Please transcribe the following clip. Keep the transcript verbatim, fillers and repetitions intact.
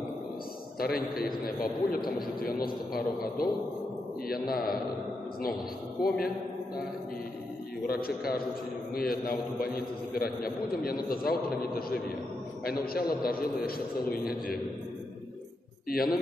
Старэнькая іхная бабуля, там ужо дзевяноста пару гадоў, і яна зноў ж у коме, да, і, і ўрачы кажуць: «Мы яе нават у бальніцы забіраць не будзем, яна да заўтра не дажыве». А яна ўзяла, дажыла яшчэ цэлую нядзелю. І яна.